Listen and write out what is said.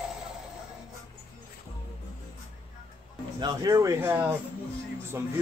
Now here we have some